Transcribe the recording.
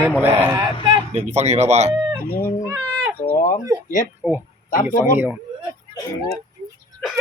นี้หมดเลย เด็กอยู่ฝั่งนี้แล้วว่า 1 2 7 โอ้ สามตัว อยู่ฝั่งนี้เนาะ